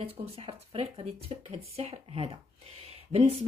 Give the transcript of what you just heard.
بيناتكم سحر تفريق غادي تفك هذا السحر هذا. بالنسبة.